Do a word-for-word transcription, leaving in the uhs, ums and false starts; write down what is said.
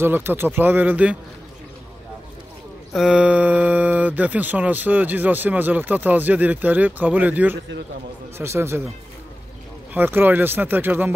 Mezarlıkta toprağa verildi. Ee, defin sonrası Cizrasi mezarlıkta taziye dilekleri kabul ediyor. Serserim Seydan. Haykır ailesine tekrardan.